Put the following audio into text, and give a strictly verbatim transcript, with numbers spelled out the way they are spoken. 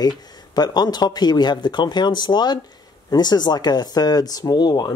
But on top here we have the compound slide, and this is like a third smaller one.